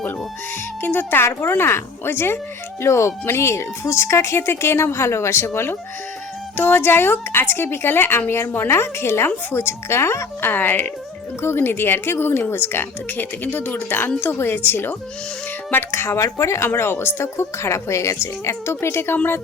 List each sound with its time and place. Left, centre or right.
0.8 s speech: left
2.8 s a woman's voice: left
6.6 s a woman's voice: left
10.4 s speech: left
11.4 s speech: left
16.6 s a woman's voice: left